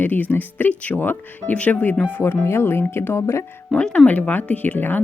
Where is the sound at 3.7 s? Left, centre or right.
Centre.